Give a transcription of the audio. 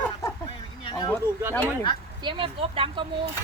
เอา ยังไม่ เสียงแม่กบดังกว่าหมู่